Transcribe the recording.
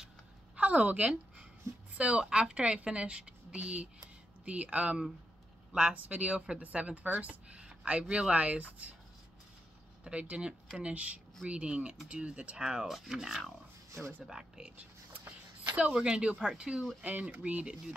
Hello again. So after I finished the last video for the seventh verse, I realized that I didn't finish reading Do the Tao Now. There was a back page. So we're going to do a part two and read Do